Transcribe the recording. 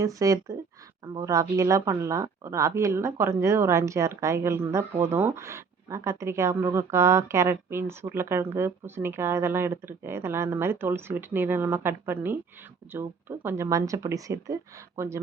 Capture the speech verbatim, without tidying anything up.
சேர்த்து நம்ம ஒரு அவியலாக பண்ணலாம். ஒரு அவியல்னால் குறைஞ்சது ஒரு அஞ்சு ஆறு காய்கள் இருந்தால் போதும். நான் கத்திரிக்காய், முருங்கைக்காய், கேரட் பீன்ஸ், உருளைக்கிழங்கு, பூசணிக்காய் இதெல்லாம் எடுத்துருக்கேன். இதெல்லாம் இந்த மாதிரி தோல் சீவிட்டு நீள நீளமாக கட் பண்ணி கொஞ்சம் உப்பு, கொஞ்சம் மஞ்சள் பொடி சேர்த்து கொஞ்சம்.